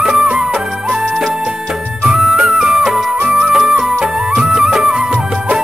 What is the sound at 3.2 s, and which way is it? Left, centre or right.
Music, right.